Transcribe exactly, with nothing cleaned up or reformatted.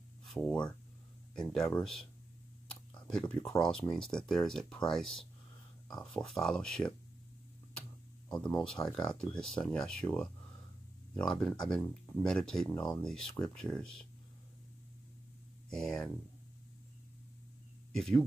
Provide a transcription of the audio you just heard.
for endeavors. Uh, pick up your cross means that there is a price uh, for fellowship of the Most High God through His Son Yahshua. You know, I've been I've been meditating on these scriptures, and if you